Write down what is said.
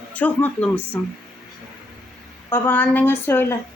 Çok mutlu musun? Baban annene söyle.